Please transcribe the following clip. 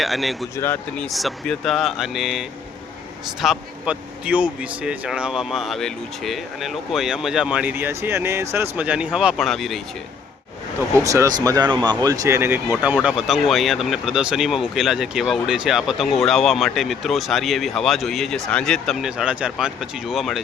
અને ગુજરાતની સભ્યતા અને સ્થાપત્યો વિશે જણાવવામાં આવેલું છે અને લોકો અહીંયા મજા માણી રહ્યા છે અને સરસ મજાની હવા પણ આવી રહી છે. તો ખૂબ સરસ મજાનો માહોલ છે અને કંઈક મોટા મોટા પતંગો અહીંયા તમને પ્રદર્શનીમાં મૂકેલા છે, કેવા ઉડે છે. આ પતંગો ઉડાવવા માટે મિત્રો, સારી એવી હવા જોઈએ, જે સાંજે જ તમને 4:30-5 પછી જોવા મળે.